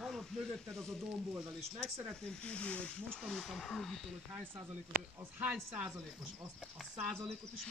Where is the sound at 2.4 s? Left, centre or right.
Left.